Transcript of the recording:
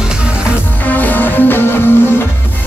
(no speech)